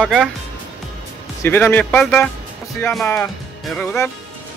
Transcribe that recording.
Acá, si ven a mi espalda, se llama el Raudal.